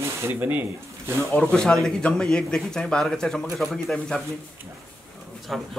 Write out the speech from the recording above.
फेरि पनि अर्को सालदेखि जम्मै 1 देखि चाहिँ 12 कक्षासम्मका सबै किताब छाप्ने।